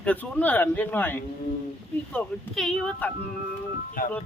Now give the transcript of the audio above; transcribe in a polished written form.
กระสุนว่าซั่นเล็กน้อย มีโตก็ขี่ว่าซั่น ขี่รถ